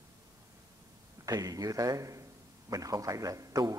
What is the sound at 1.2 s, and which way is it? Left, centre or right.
A man's voice, right.